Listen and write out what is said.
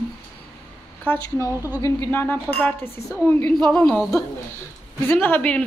Kaç gün oldu? Bugün günlerden pazartesisi, 10 gün falan oldu. Bizim de haberimiz.